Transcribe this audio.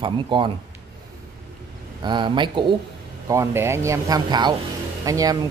Phẩm còn máy cũ còn để anh em tham khảo. Anh em.